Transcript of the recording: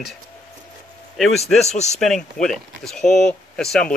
This was spinning with it. This whole assembly.